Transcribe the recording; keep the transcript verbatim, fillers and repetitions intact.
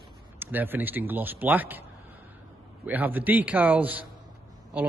They're finished in gloss black. We have the decals.